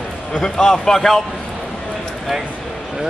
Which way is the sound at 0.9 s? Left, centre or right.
Centre.